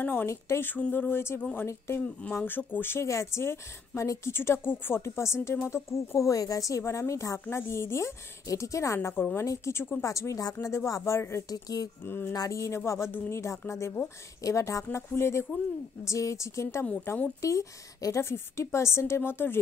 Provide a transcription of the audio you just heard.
অনেকটাই সুন্দর হয়েছে এবং অনেকটাই মাংস কষে গেছে, মানে কিছুটা কুক 40%-এর মতো কুকও হয়ে গেছে। এবার আমি ঢাকনা দিয়ে দিয়ে এটিকে রান্না করবো, মানে কিছুক্ষণ 5 মিনিট ঢাকনা দেবো, আবার এটিকে নাড়িয়ে নেবো, আবার 2 মিনিট ঢাকনা দেবো। এবার ঢাকনা খুলে দেখুন যে চিকেনটা মোটামুটি এটা 50%-এর মতো।